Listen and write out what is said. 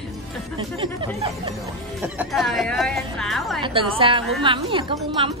Trời ơi anh Bảo ơi. Từng sao bún mắm nha, có bún mắm.